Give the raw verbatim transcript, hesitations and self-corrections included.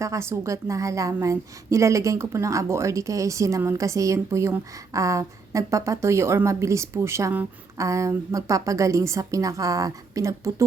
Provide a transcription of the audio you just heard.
Nagkakasugat na halaman, nilalagyan ko po ng abo or di kaya cinnamon kasi yun po yung uh, nagpapatuyo or mabilis po siyang uh, magpapagaling sa pinaka pinagputulan.